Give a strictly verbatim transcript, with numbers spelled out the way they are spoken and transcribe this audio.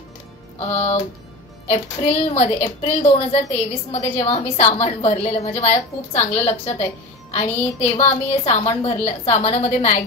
एप्रिलमध्ये, एप्रिल दोन हजार तेवीसमध्ये जेव्हा आम्ही सामान भरलेलं, म्हणजे माझ्या खूप चांगलं लक्षात आहे. आणि तेव्हा आम्ही हे सामान भरलं, सामानामध्ये मॅगी.